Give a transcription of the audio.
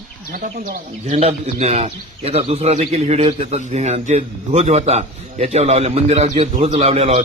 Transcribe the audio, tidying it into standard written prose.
झेंडा याचा दुसरा देखील व्हिडिओ, त्याचा जे ध्वज होता याच्यावर लावल्या, मंदिरात जे ध्वज लावलेला होता.